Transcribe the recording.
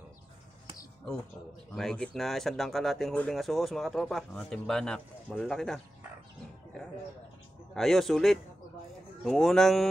Oh. Mahigit na isang dangkal ating huling asuhos mga katropa. Mga timbanak. Malaki na. Yan. Ayos, sulit. Nung unang